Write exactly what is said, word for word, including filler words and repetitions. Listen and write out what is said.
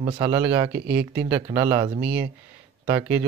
मसाला लगा के एक दिन रखना लाजमी है ताकि जो।